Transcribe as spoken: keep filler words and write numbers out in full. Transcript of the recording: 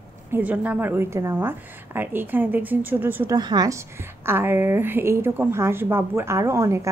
এই জন্য আমার ওইটা নেওয়া। আর এইখানে দেখছেন ছোট ছোট হাঁস, আর এইরকম হাঁস বাবুর আরও অনেক।